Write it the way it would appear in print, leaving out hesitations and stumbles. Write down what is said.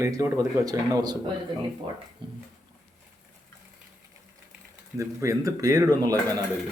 പ്ലേറ്റിലോട്ട് പതുക്കെ വെച്ചോ, എണ്ണ കുറച്ച്. ഒരു തുള്ളി പോട്ടെ. ഇതിപ്പോൾ എന്ത് പേരിടുമെന്നുള്ള ഞാൻ ആലോചിക്കും.